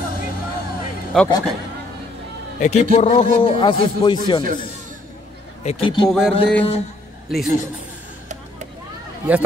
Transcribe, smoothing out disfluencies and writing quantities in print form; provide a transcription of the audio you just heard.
Ok. Equipo rojo a sus posiciones. Equipo verde, listo. Ya está.